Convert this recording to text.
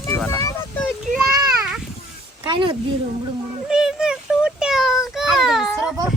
काय नाही होत, बीड बुडून बुडून. सर्व.